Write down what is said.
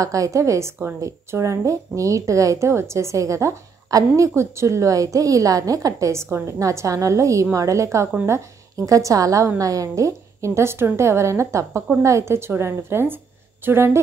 అయితే వేసుకోండి. చూడండి, నీట్గా అయితే వచ్చేసాయి కదా. అన్ని కుచ్చుళ్ళు అయితే ఇలానే కట్టేసుకోండి. నా ఛానల్లో ఈ మోడలే కాకుండా ఇంకా చాలా ఉన్నాయండి. ఇంట్రెస్ట్ ఉంటే ఎవరైనా తప్పకుండా అయితే చూడండి ఫ్రెండ్స్. చూడండి.